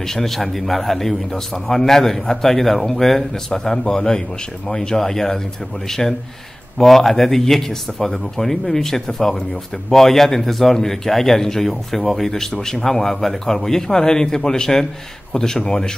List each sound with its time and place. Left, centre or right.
0.0 s a man's voice: centre